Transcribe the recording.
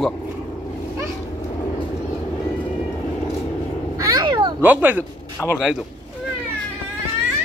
Ayo. Lok bai, amor gai do.